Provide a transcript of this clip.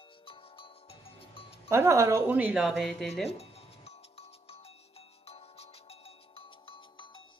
Ara ara un ilave edelim.